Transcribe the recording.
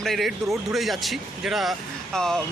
আমরা এই red road ধরেই যাচ্ছি, যেটা।